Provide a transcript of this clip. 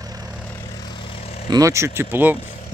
Ночью тепло.